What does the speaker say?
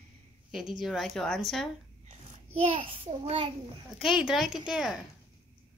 Okay, did you write your answer? Yes, 1. Okay, write it there.